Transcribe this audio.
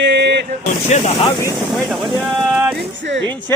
210, 20 रुपये डबल. 300. 300.